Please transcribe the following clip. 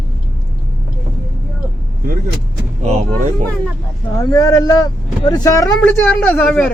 സ്വാമിയാരെല്ലാം ഒരു ശരണം വിളിച്ചു കയറണ്ടോ സ്വാമിയാർ?